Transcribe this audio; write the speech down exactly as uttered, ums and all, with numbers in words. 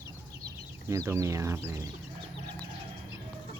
นี่ตัวเมียนะครับนี่